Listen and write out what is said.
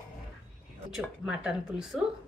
కొంచెం మటన్ పులుసు.